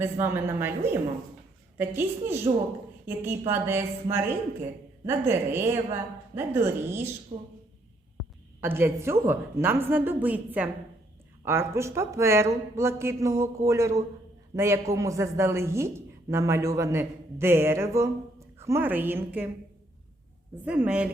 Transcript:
Ми з вами намалюємо такий сніжок, який падає з хмаринки на дерева, на доріжку. А для цього нам знадобиться аркуш паперу блакитного кольору, на якому заздалегідь намальоване дерево, хмаринки, земелька.